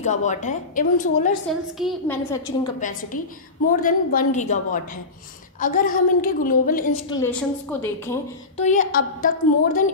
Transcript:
Gigawatt है एवं solar cells की manufacturing capacity more than 1 gigawatt है। अगर हम इनके ग्लोबल इंस्टॉलेशंस को देखें तो ये अब तक मोर देन